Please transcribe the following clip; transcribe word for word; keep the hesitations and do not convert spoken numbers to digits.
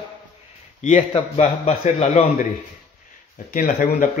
Y esta va, va a ser la laundry. Aquí en la segunda planta.